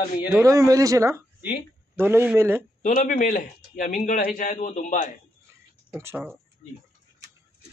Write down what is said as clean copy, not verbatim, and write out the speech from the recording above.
दोनों भी मेल ही है ना? जी। दोनों ही मेल है। दोनों भी मेल है। या अमीनगढ़ है शायद, वो दुम्बा है। अच्छा। जी।